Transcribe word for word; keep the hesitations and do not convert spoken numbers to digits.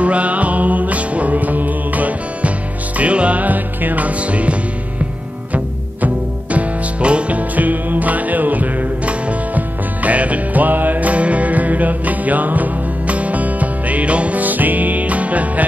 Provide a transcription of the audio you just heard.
Around this world, but still I cannot see. Spoken to my elders and have inquired of the young. They don't seem to have.